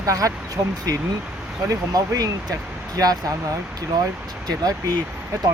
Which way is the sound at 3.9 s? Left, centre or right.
Right.